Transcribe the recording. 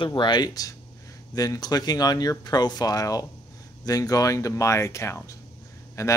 The right, then clicking on your profile, then going to My Account. And